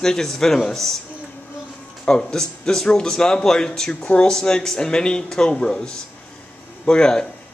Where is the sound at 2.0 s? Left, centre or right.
Centre.